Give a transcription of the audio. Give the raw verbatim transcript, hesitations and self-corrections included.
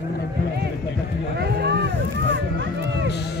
Avec la.